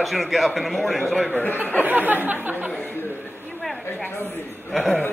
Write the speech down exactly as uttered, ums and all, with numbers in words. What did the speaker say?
She don't get up in the mornings either. You wear a dress.